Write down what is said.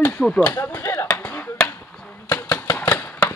Chaud, toi. Ça a bougé là.